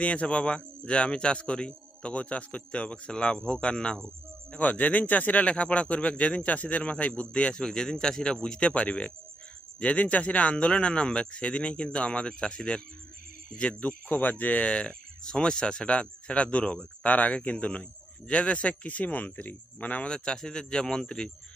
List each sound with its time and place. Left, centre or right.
0.0 s speech: left
4.6 s speech: left
20.1 s speech: centre